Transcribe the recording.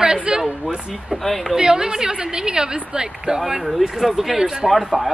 I ain't no wussy. I ain't no wussy. The only one he wasn't thinking of is like the one unreleased, because I was looking at your Spotify.